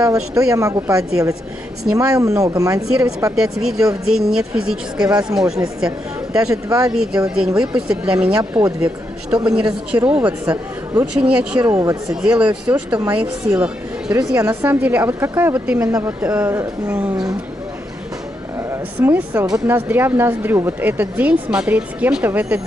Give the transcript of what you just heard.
Что я могу поделать? Снимаю много, монтировать по 5 видео в день нет физической возможности. Даже 2 видео в день выпустить для меня подвиг. Чтобы не разочаровываться, лучше не очаровываться. Делаю все, что в моих силах. Друзья, на самом деле, а вот какая вот именно вот смысл вот ноздря в ноздрю, вот этот день смотреть с кем-то в этот